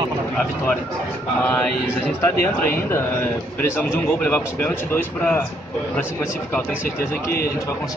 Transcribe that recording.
A vitória. Mas a gente está dentro ainda, precisamos de um gol para levar para os pênaltis, dois para se classificar. Eu tenho certeza que a gente vai conseguir.